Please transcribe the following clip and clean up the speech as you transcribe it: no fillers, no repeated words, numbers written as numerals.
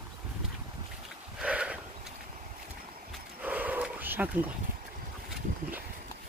Sab kawg nkaus.